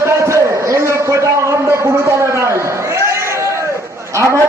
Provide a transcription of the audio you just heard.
আছে, এই ঐক্যটা অন্য কোনো দলে নাই। আমার।